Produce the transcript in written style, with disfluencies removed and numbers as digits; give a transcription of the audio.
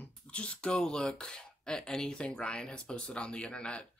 Just go look at anything Ryan has posted on the internet.